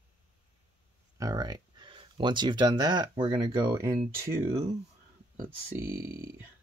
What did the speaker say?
All right. Once you've done that, we're going to go into, let's see.